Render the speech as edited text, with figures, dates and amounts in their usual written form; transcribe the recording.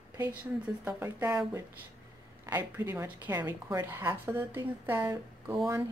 patients and stuff like that, which I pretty much can't record half of the things that go on.